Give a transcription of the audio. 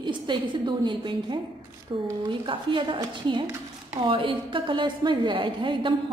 इस तरीके से दो नेल पेंट हैं, तो ये काफ़ी ज़्यादा अच्छी हैं और इसका कलर इसमें रेड है, एकदम।